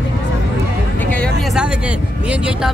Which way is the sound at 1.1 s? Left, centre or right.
Centre.